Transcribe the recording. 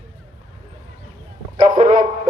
Ka burom.